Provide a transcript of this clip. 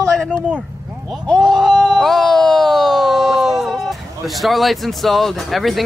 Like that no more. Oh! The Starlight's installed. Everything.